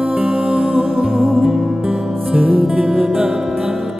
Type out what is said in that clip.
Segenap.